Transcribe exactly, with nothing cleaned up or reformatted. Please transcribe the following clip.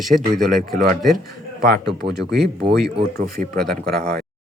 দুই দলের খেলোয়াড়দের পাঠ্যোপযোগী বই ও ট্রফি প্রদান করা হয়।